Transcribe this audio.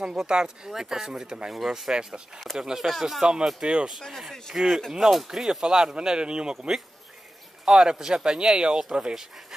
Boa tarde. E para o seu marido também, boas festas. Mateus, nas festas de São Mateus, que não queria falar de maneira nenhuma comigo. Ora, pois apanhei-a outra vez.